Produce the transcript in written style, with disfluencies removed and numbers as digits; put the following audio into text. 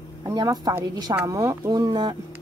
Andiamo a fare, diciamo, un